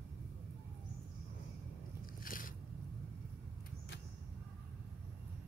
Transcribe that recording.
(no speech)